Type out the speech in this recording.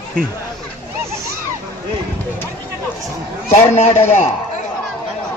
Karnataka.